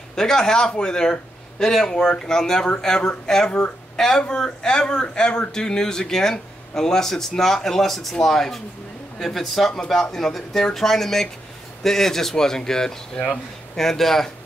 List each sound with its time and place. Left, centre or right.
0.1 s a man's voice: centre